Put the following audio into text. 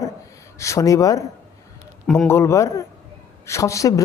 শনিবার, মঙ্গলবার সবচেয়ে।